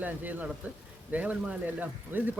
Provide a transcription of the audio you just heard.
ചെയ്യുന്നിടത്ത് ദേവന്മാരെല്ലാം പ്രീതി.